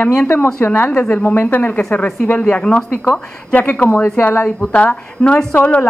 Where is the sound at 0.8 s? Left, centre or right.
Left.